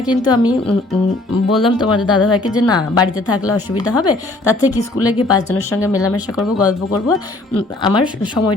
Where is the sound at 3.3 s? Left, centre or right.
Left.